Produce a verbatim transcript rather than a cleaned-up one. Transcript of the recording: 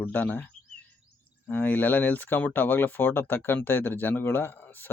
ಗುಡ್ಡನ. ಇಲ್ಲೆಲ್ಲ ನಿಲ್ಸ್ಕೊಂಬಿಟ್ಟು ಅವಾಗಲೇ ಫೋಟೋ ತಕ್ಕಂತ ಇದ್ರು ಜನಗಳು.